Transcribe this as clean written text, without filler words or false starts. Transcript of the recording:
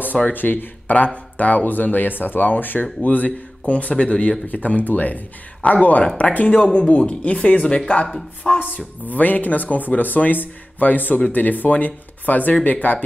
Sorte aí pra tá usando aí essa launcher, use com sabedoria porque tá muito leve. Agora, para quem deu algum bug e fez o backup, fácil. Vem aqui nas configurações, vai sobre o telefone, fazer backup.